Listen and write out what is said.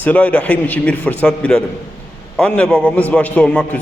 Sıla-i Rahim için bir fırsat bilelim. Anne babamız başta olmak üzere.